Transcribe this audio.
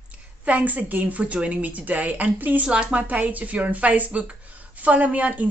Thanks again for joining me today, and please like my page if you're on Facebook, follow me on